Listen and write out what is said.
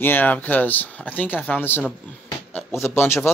Yeah, because I think I found this with a bunch of